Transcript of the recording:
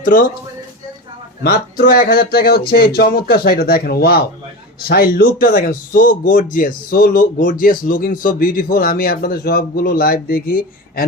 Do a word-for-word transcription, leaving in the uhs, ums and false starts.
মাত্র মাত্র এক হাজার টাকা হচ্ছে এই চমৎকার শাড়িটা। দেখেন, ওয়াও, শাড়ির লুকটা দেখেন, so gorgeous, so gorgeous looking, so beautiful. আমি আপনাদের সবগুলো লাইভ দেখি।